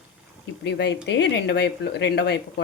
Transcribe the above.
ఇప్పుడు ఇవైతే రెండో వైపు.